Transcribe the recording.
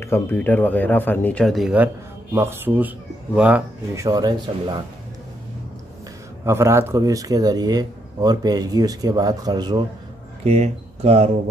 Computer वगैरह, furniture, दीगर मखसूस व इंश्योरेंस अमलाक। अफराद को भी उसके ज़रिए और पेशगी उसके बाद कर्ज़ों के कारोबार।